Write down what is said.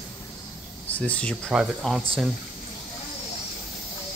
So this is your private onsen.